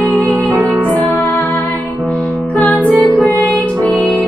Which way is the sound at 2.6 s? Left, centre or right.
Centre.